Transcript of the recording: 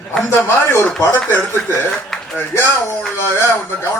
அந்த மாதிரி ஒரு படத்தை எடுத்துட்டு ஏன் இந்த கவனம்.